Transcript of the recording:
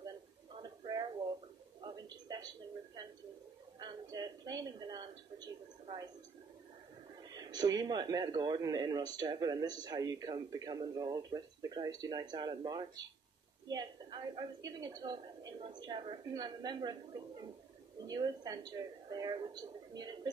On a prayer walk of intercession and repentance and claiming the land for Jesus Christ. So you met Gordon in Rostrevor, and this is how you become involved with the Christ Unites Ireland March. Yes, I was giving a talk in Rostrevor. I'm a member of the Christian Renewal Centre there, which is a community.